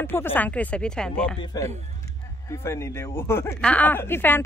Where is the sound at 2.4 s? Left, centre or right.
Centre.